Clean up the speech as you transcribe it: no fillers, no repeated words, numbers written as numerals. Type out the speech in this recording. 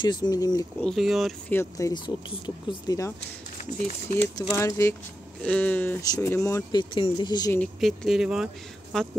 100 milimlik oluyor. Fiyatları ise 39 lira bir fiyatı var ve şöyle Molped'in de hijyenik petleri var.